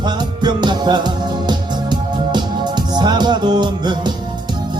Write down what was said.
화병 났다. 사과도 없는.